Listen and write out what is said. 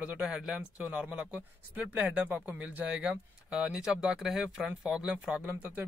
Projector headlamps जो normal आपको split play headlamp आपको मिल जाएगा। नीचे आप देख रहे हैं front fog lamp, तो।